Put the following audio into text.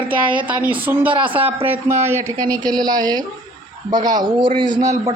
आहेत आणि सुंदर असा प्रयत्न या ठिकाणी केलेला आहे. बघा, ओरिजिनल.